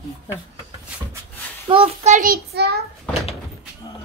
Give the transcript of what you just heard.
Move ka little.